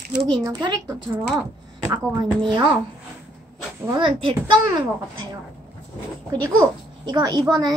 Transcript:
여기 있는 캐릭터처럼 악어가 있네요. 이거는 백성문 것 같아요. 그리고 이거 이번에는.